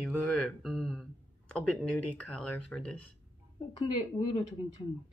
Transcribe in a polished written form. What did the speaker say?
립을 a bit nudie color for this. 근데 오히려 더 괜찮은 것 같아.